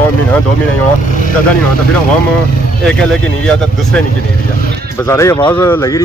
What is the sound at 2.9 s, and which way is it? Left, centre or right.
Speech, centre.